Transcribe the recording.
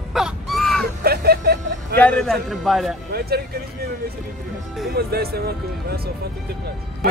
Care era întrebarea? Mai încearcă că nici mie nu mi iese din prima. Cum îți dai seama că un băiat sau o fată te place?